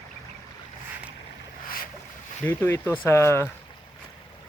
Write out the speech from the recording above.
Dito ito sa